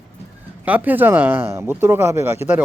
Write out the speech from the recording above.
카페잖아. 못 들어가, 하배가. 기다려.